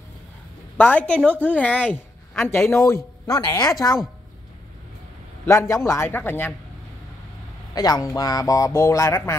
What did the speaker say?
Tới cái nước thứ hai anh chị nuôi nó đẻ xong lên giống lại rất là nhanh. Cái dòng bò Bô Lai Brahman.